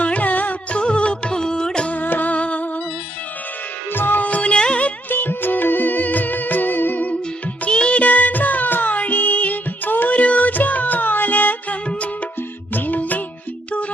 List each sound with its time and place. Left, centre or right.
0.0 s music: left
0.7 s music: left
1.4 s music: left
1.9 s music: left
4.1 s music: left
4.5 s music: left
5.0 s music: left
7.7 s music: left
8.0 s music: left
10.2 s music: left